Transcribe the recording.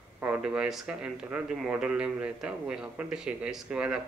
और डिवाइस का इंटरनल जो मॉडल नेम रहता है वो यहाँ पर दिखेगा। इसके बाद आप।